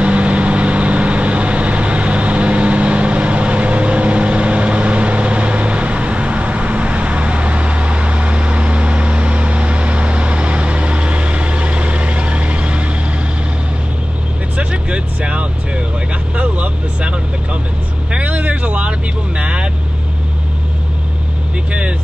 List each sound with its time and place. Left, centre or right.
0.0 s vehicle: right
14.6 s vehicle: right